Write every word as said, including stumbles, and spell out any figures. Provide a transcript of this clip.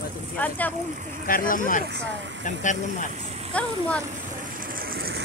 А там улица Карла Маркса. Там Карла Маркса. Карла Маркса.